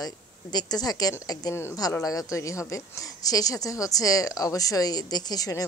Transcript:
দেখতে থাকেন, একদিন ভালো লাগা তৈরি হবে। সেই সাথে হচ্ছে অবশ্যই দেখে শুনে।